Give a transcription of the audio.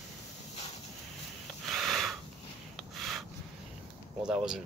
Well, that wasn't